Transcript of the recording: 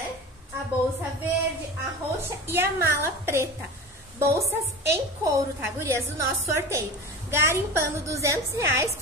A bolsa verde, a roxa e a mala preta. Bolsas em couro, tá, gurias? O nosso sorteio. Garimpando R$ 200.